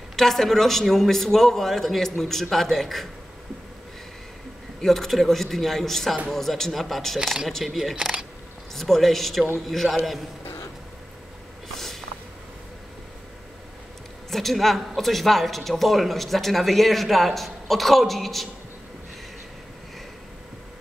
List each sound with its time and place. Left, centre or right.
0.1 s speech: centre
4.8 s speech: centre
8.0 s speech: centre
8.7 s speech: centre
11.7 s a sound: centre
14.3 s speech: centre